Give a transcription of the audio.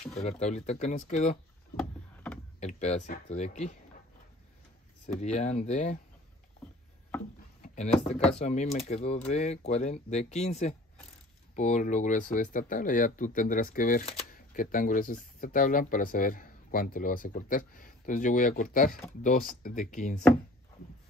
De la tablita que nos quedó, el pedacito de aquí serían de, en este caso a mí me quedó de 40, de 15 por lo grueso de esta tabla. Ya tú tendrás que ver qué tan grueso es esta tabla para saber cuánto le vas a cortar. Entonces yo voy a cortar 2 de 15.